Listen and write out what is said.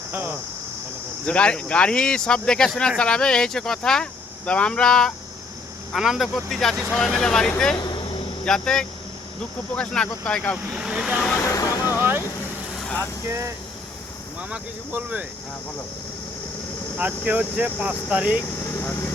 গাড়ি সব দেখে শোনা চালাবে, এই হচ্ছে কথা। তো আমরা আনন্দ করতে যাচ্ছি সবাই মিলে বাড়িতে, যাতে দুঃখ প্রকাশ না করতে হয় কাউকে। এটা আমাদের মামা হয়। আজকে মামা কিছু বলবে? হ্যাঁ বলো। আজকে হচ্ছে 5 তারিখ।